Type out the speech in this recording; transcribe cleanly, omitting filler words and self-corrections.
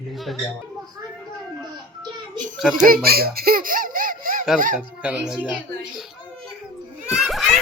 કર કર મજા, કર કર કર મજા.